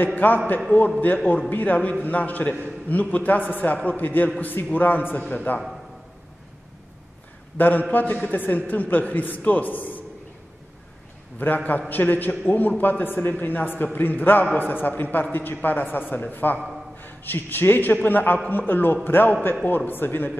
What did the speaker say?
Plecat pe orb de orbirea lui din naștere, nu putea să se apropie de el, cu siguranță că da. Dar în toate câte se întâmplă, Hristos vrea ca cele ce omul poate să le împlinească prin dragostea sa, prin participarea sa, să le facă. Și cei ce până acum îl opreau pe orb să vină.